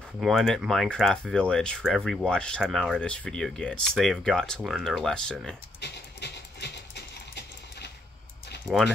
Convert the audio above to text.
One Minecraft village for every watch time hour this video gets. They have got to learn their lesson. One